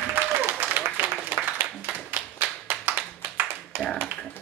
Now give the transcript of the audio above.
Так.